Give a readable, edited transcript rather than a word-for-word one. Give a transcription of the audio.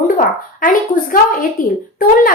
कोंढवा आणि कुसगाव येथील टोल.